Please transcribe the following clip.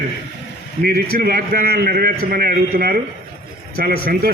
మీరు ఇచ్చిన వాగ్దానాలు నెరవేర్చమని అడుగుతున్నారు. చాలా సంతోషం.